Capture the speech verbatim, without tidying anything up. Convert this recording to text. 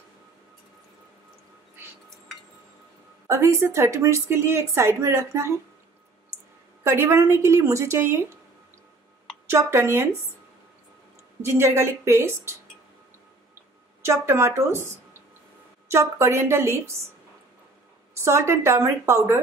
अभी इसे thirty minutes के लिए एक साइड में रखना है। कढ़ी बनाने के लिए मुझे चाहिए chopped onions, ginger garlic paste, chopped tomatoes, chopped coriander leaves, salt and turmeric powder.